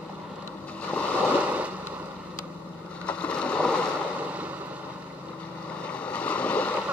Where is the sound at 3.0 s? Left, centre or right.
Left.